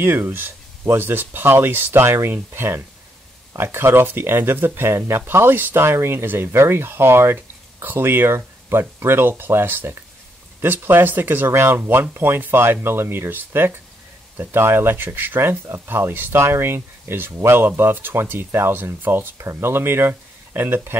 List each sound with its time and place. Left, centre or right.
0.0 s speech: right